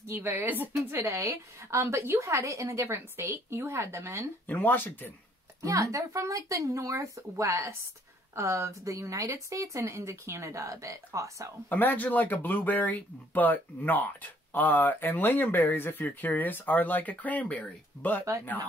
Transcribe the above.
Aebleskiver's today. But you had it in a different state. You had them in? In Washington. Yeah, they're from like the northwest of the United States and into Canada a bit also. Imagine like a blueberry, but not. And lingonberries, if you're curious, are like a cranberry, but not.